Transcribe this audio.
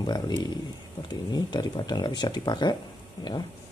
Kembali seperti ini daripada nggak bisa dipakai ya.